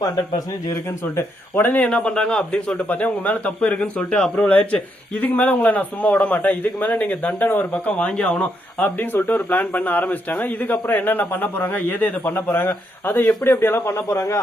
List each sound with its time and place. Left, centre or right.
0.0 s speech: left
1.5 s speech: left
1.8 s speech: left
2.9 s speech: left
7.9 s speech: centre
8.8 s speech: left